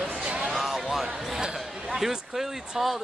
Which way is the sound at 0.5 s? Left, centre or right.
Centre.